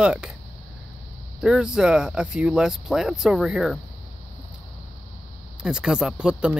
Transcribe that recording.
Look, there's a few less plants over here. It's because I put them